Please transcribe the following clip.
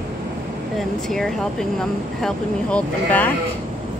Ben's here helping me hold them back.